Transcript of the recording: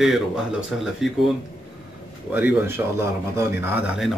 خير واهلا وسهلا فيكم، وقريبا ان شاء الله رمضان ينعاد علينا.